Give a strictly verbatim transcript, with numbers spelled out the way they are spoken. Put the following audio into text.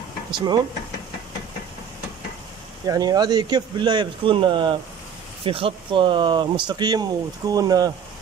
تسمعون؟ يعني هذه كيف بالله بتكون في خط مستقيم وتكون.